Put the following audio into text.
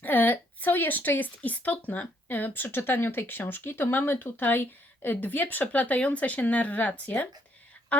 Co jeszcze jest istotne przy czytaniu tej książki, to mamy tutaj dwie przeplatające się narracje,